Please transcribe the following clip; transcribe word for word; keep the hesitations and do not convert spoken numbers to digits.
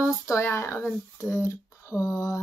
Nå står jeg og venter på.